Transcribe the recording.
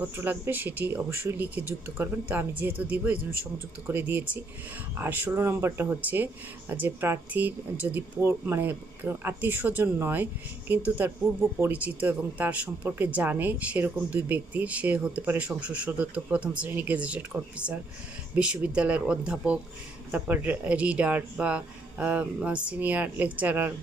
লাগবে সেটি অবশ্যই লিখে যুক্ত করবেন। তো আমি যেহেতু দিব এই জন্য সংযুক্ত করে দিয়েছি। আর 16 নম্বরটা হচ্ছে যে প্রার্থীর যদি মানে আত্মীয় স্বজন নয় কিন্তু তার পূর্ব পরিচিত এবং তার সম্পর্কে জানে সেরকম দুই ব্যক্তি, সে হতে পারে সংসদ সদস্য, প্রথম শ্রেণী গেজেটেড অফিসার, বিশ্ববিদ্যালয়ের অধ্যাপক, তারপর রিডার বা সিনিয়র লেকচারার।